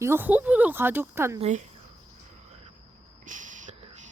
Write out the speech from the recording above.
이거 호불호 가족 탔네.